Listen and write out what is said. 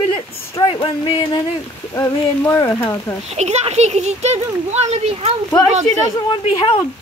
Looked straight when me and Anouk, me and Moira held her. Exactly, because she doesn't want to be held. Well, if she doesn't want to be held,